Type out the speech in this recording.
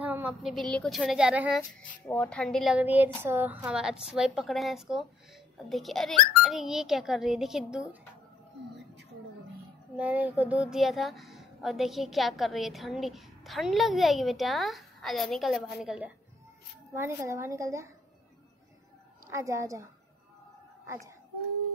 हम अपनी बिल्ली को छोड़ने जा रहे हैं, वो ठंडी लग रही है तो हम आज वही पकड़े हैं इसको। अब देखिए, अरे अरे ये क्या कर रही है, देखिए दूध, मैंने इसको दूध दिया था और देखिए क्या कर रही है। ठंडी ठंड लग जाएगी बेटा, आजा निकल जा, बाहर निकल जा, बाहर निकल जा, बाहर निकल जा, आजा आजा आजा।